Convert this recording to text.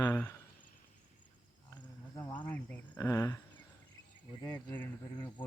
அவர் மொத்தம் வானான்ட்டார். ஒரே இடத்துல ரெண்டு பேருக்குமே.